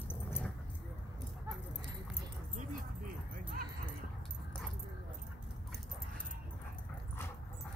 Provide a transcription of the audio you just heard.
Maybe it's me. I need to change.